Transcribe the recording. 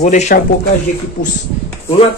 Vou deixar um pouco agir aqui por uma.